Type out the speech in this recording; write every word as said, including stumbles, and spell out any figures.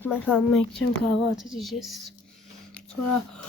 Ekmek almaya gideceğim, kahvaltı edeceğiz. Sonra.